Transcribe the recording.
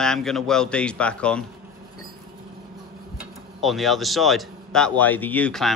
I am going to weld these back on the other side. That way the Uclamp